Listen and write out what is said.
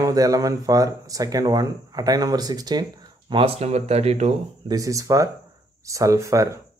Of the element for second one, atomic number 16, mass number 32. This is for sulfur.